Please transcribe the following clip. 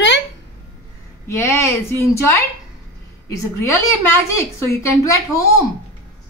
Yes, you enjoyed? It's really a magic, so you can do at home.